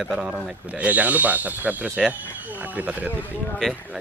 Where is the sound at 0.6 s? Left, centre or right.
Right.